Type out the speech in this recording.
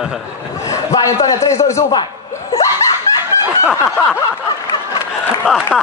Vai, Antônia, 3, 2, 1, vai!